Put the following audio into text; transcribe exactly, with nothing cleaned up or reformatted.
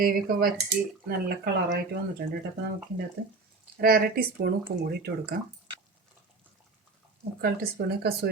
ഗ്രേവിയൊക്കെ വറ്റി നല്ല കളറായിട്ട് വന്നിട്ടുണ്ട് കേട്ടോ. അപ്പോൾ നമുക്കിതിന്റെ അകത്ത് ഒരു അര ടീസ്പൂൺ ഉപ്പും കൂടി ഇട്ട് കൊടുക്കാം. മുക്കാൽ ടീസ്പൂണ് കസൂരി.